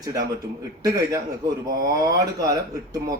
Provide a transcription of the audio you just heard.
ഇടാൻ പറ്റും. ഇട്ട് കഴിഞ്ഞാൽ നിങ്ങൾക്ക് ഒരുപാട് കാലം ഇട്ട്.